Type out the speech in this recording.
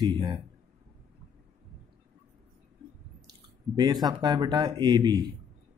है। बेस आपका है बेटा AB।